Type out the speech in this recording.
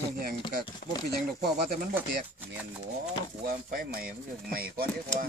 บ่แห้งก็บ่เป็นหยังดอกพ่อ ว่าแต่มันบ่แตก แม่นบ่ กูว่าไฟไหม้มันก็ไหม้ก่อนดีกว่า